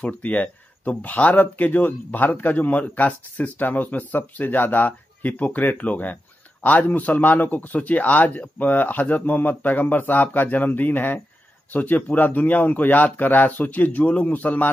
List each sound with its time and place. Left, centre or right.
0.0 s speech: centre